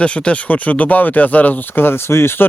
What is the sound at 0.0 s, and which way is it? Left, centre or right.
Speech, left.